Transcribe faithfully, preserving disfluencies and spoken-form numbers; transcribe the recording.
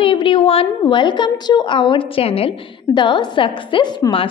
Everyone, welcome to our channel The Success Master.